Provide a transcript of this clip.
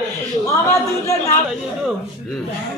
আমার দুটো না।